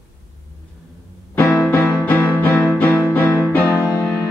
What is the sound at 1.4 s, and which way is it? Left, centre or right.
Music, centre.